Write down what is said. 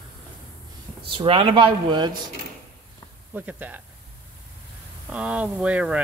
Surrounded by woods. Look at that. All the way around.